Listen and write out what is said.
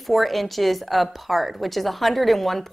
4 inches apart, which is 101.